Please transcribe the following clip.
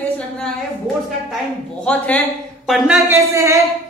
रखना है, बोर्ड्स का टाइम बहुत है, पढ़ना कैसे है।